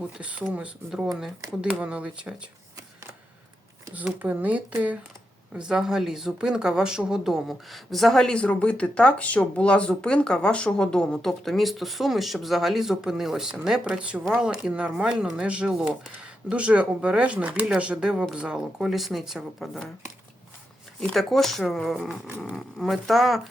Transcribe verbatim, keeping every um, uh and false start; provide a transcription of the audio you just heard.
Бути Суми, дрони. Куди вони летять? Зупинити взагалі, зупинка вашого дому. Взагалі зробити так, щоб була зупинка вашого дому. Тобто місто Суми, щоб взагалі зупинилося, не працювало і нормально не жило. Дуже обережно біля Ж Д вокзалу. Колісниця випадає. І також е, м, мета.